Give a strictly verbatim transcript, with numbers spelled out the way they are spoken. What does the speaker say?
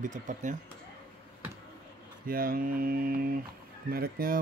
Lebih tepatnya, yang mereknya.